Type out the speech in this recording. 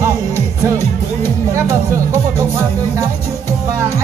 Sự em thật sự có một bông hoa tươi thắm và.